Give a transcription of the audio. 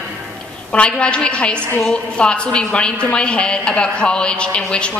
When I graduate high school, thoughts will be running through my head about college and which one